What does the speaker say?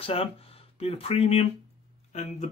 XM being a premium and the